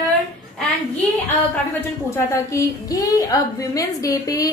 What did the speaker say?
And ये काफी बच्चों ने पूछा था कि ये वुमेन्स डे पे।